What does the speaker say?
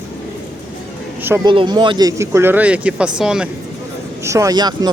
Що було в моді, які кольори, які фасони, що як.